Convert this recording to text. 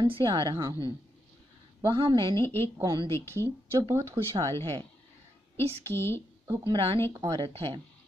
से आ रहा हूँ। वहाँ मैंने एक कौम देखी जो बहुत खुशहाल है। इसकी हुक्मरान एक औरत है।